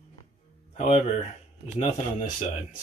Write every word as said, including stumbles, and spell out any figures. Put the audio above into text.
However, there's nothing on this side.